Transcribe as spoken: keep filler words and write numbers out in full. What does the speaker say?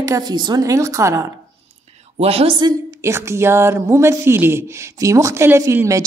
في صنع القرار وحسن اختيار ممثليه في مختلف المجالات.